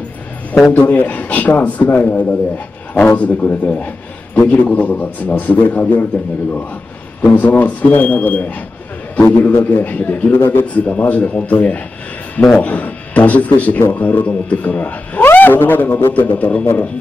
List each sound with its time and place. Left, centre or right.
0.7 s a man's voice: left
7.3 s a man's voice: left
16.1 s speech: left